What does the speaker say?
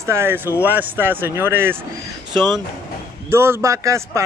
De subasta, señores, son dos vacas.